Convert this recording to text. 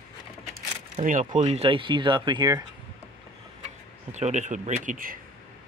I think I'll pull these ICs off of here and throw this with breakage.